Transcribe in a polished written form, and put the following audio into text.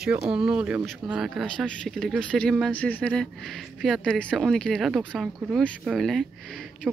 Onlu oluyormuş bunlar arkadaşlar. Şu şekilde göstereyim ben sizlere. Fiyatları ise 12 lira 90 kuruş. Böyle çok.